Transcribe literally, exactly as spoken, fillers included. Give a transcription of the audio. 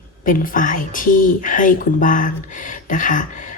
เป็นฝ่ายที่ให้คุณบ้างนะคะ